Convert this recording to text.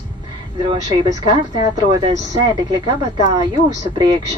Drošības karte atrodas sēdekļa kabatā jūsu priekšā.